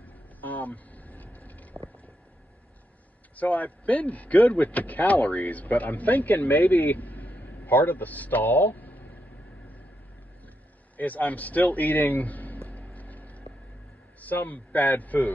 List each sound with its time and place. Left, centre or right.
0.0 s vehicle: left
3.3 s speech: left
11.0 s a sound: left
14.2 s speech: left